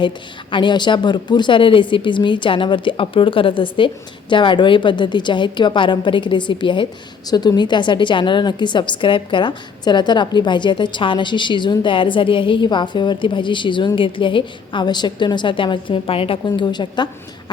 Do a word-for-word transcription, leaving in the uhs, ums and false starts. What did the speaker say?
आहेत. आणि अशा भरपूर साऱ्या रेसिपीज मी चॅनलवरती अपलोड करत असते, ज्या वाडवळी पद्धतीच्या आहेत किंवा पारंपरिक रेसिपी आहेत. सो तुम्ही त्यासाठी चॅनलला नक्की सबस्क्राईब करा. चला तर आपली भाजी आता छान अशी शिजून तयार झाली आहे. ही वाफेवरती भाजी शिजवून घेतली आहे. आवश्यकतेनुसार त्यामध्ये तुम्ही पाणी टाकून घेऊ शकता.